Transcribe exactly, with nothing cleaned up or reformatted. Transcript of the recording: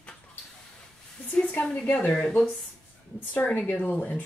You see it's coming together. It looks, it's starting to get a little interesting.